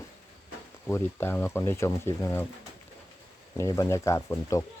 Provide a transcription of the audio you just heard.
ผู้ติดตามและคนที่ชมคลิปนะครับ นี่บรรยากาศฝนตก